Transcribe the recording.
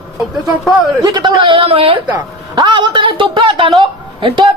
Ustedes son pobres. ¿Y qué está hablando es? Ah, vos tenés tu plata, ¿no? Entonces.